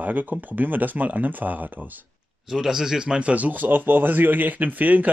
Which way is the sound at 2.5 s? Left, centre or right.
Centre.